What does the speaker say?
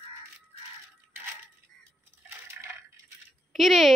কি রে?